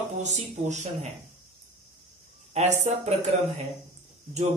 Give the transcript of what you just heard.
स्वपोषी पोषण है ऐसा प्रक्रम है जो।